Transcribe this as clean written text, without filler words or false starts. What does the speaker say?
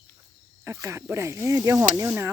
อากาศบ่ได้แล้วเดี๋ยวหอนเดี๋ยวหนาว